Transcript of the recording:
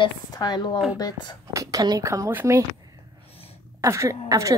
This time, Lolbit. Can you come with me? After.